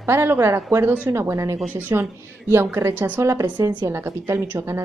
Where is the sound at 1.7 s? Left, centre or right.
Right.